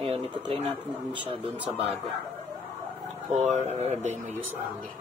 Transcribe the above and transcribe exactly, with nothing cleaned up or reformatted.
Ngayon, ito try natin din siya dun sa bago for demo use only.